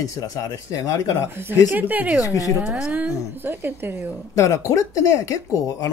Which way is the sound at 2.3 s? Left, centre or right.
Left.